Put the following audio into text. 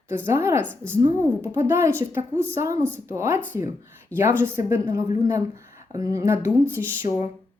То зараз, знову попадаючи в таку саму ситуацію, я вже себе ловлю на думці, що.